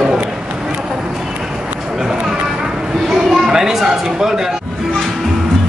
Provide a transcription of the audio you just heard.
Karena ini sangat simpel dan.